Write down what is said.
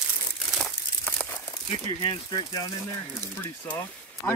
Stick your hand straight down in there. It's pretty soft.